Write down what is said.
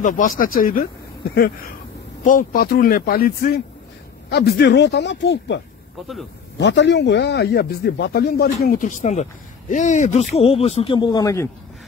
Басқаша еді. Полк патрульной полиции. А бізде рота ма, полк па? Батальон. Батальон ғой, а, иә, бізде батальон бар екен ғой Түркістанда. Ей, дұрыс қой, область үлкен болғаннан кейін.